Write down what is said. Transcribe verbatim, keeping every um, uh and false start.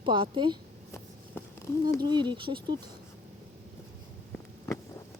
Пати. І на другий рік щось тут.